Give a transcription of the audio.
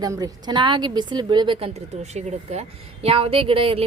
ಚೆನ್ನಾಗಿ ಬಿಸಿಲು ಬೀಳ್ಬೇಕಂತ್ರಿ ತುಳಸಿ ಗಿಡಕ್ಕೆ. ಯಾವುದೇ ಗಿಡ ಇರಲಿ.